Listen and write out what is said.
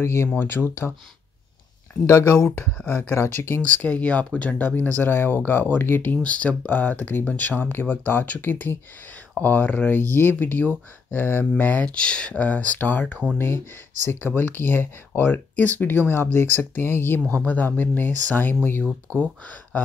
ये मौजूद था। डग आउट कराची किंग्स का ये आपको झंडा भी नज़र आया होगा। और ये टीम्स जब तकरीबन शाम के वक्त आ चुकी थी और ये video match start होने से कबल की है। और इस वीडियो में आप देख सकते हैं ये मोहम्मद आमिर ने साइम अयूब को।